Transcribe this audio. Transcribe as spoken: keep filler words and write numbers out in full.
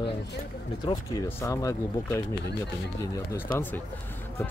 Метро в Киеве самое глубокое в мире. Нету нигде ни одной станции,